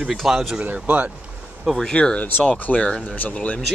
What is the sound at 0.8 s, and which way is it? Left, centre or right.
Speech, right.